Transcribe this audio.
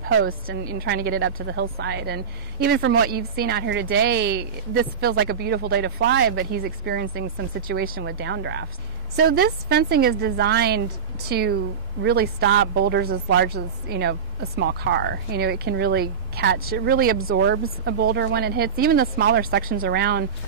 Post and trying to get it up to the hillside. And even from what you've seen out here today, this feels like a beautiful day to fly, but he's experiencing some situation with downdrafts. So this fencing is designed to really stop boulders as large as, you know, a small car. You know, it can really catch, it really absorbs a boulder when it hits. Even the smaller sections around.